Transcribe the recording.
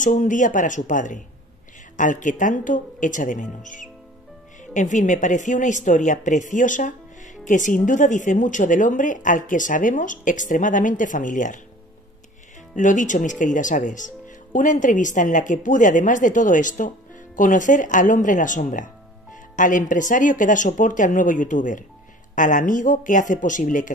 Un día para su padre, al que tanto echa de menos. En fin, me pareció una historia preciosa que sin duda dice mucho del hombre al que sabemos extremadamente familiar. Lo dicho, mis queridas aves, una entrevista en la que pude, además de todo esto, conocer al hombre en la sombra, al empresario que da soporte al nuevo youtuber, al amigo que hace posible que